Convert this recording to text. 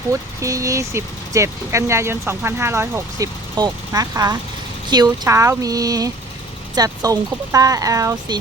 พุธที่ 27 กันยายน 2566 นะคะ คิวเช้ามี จัดส่งคูโบต้า L